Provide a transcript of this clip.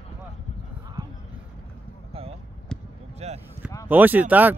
Pomož si, tak.